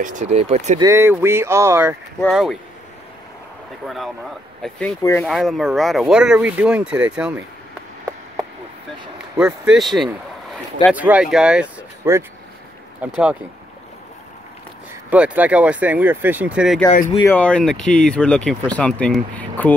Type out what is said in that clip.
Today, but today we are, where are we? I think we're in Islamorada. I think we're in Islamorada. What are we doing today? Tell me. We're fishing. We're fishing. That's right, guys. I'm talking. But like I was saying, we are fishing today, guys. We are in the Keys. We're looking for something cool.